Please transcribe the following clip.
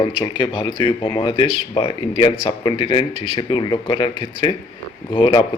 অঞ্চলকে ভারতীয় উপমহাদেশ বা ইন্ডিয়ান সাবকন্টিনেন্ট হিসেবে উল্লেখ করার ক্ষেত্রে ঘোর।